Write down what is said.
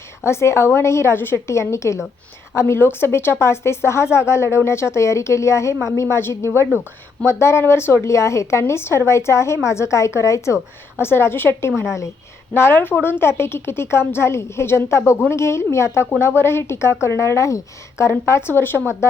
असे आवाहनही राजू शेट्टी यांनी केलं. आम्ही लोकसभेच्या 5 ते 6 जागा लढवण्याच्या तयारी केली आहे. मी माझी निवडणूक मतदारांवर सोडली आहे. त्यांनीच ठरवायचं आहे माझं काय करायचं, असं राजू शेट्टी म्हणाले. नारळ फोडून त्यापैकी किती काम झाली हे जनता बघून घेईल. मी आता कुणावरही टीका करणार नाही, कारण 5 वर्ष मतदार.